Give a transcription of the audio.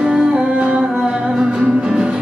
(no speech)